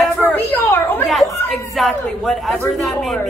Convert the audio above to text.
That's where we are. Oh my God. Exactly. Whatever that may